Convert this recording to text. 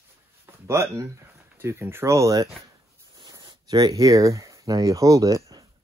Button to control it is right here. Now you hold it.